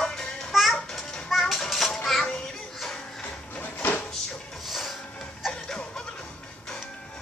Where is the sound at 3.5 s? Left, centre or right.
Left.